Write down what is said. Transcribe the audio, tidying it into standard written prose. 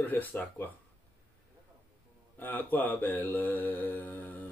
C'è sta qua. Ah, qua vabbè, il